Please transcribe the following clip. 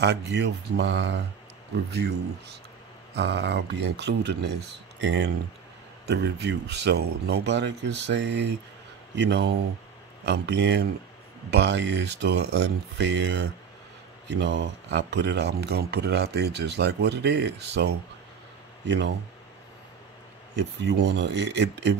I give my reviews, I'll be including this in the review, so nobody can say, you know, I'm being biased or unfair. You know, I'm gonna put it out there just like what it is. So, you know, if you wanna, it